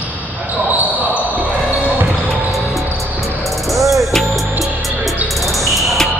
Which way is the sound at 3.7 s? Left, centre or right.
Right.